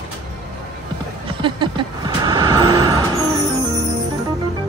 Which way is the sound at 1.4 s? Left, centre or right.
Centre.